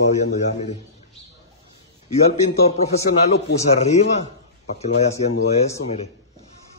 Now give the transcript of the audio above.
Va viendo ya, mire. Y yo al pintor profesional lo puse arriba, para que lo vaya haciendo eso, mire.